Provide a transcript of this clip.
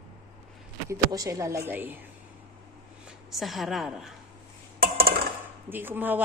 Dito ko siya ilalagay. Sa harara. Hindi ko mahawa.